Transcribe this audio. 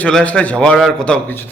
চলে আসলে যাওয়ার আর কোথাও কিছু।